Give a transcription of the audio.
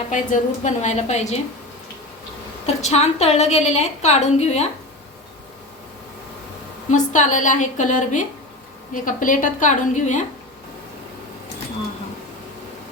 पाहिजे, जरूर बनवायला पाहिजे. तर छान तळलं गेलेले आहेत, काढून घेऊया. मस्त आलेला आहे कलर बी. एका प्लेटात काढून घेऊया. हां.